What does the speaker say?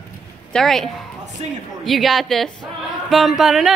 It's all right. I'll sing it for you. You got this. Bum, ba, da, da.